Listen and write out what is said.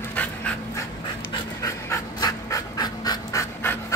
(no speech)